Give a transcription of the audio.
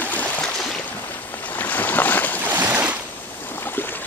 (no speech)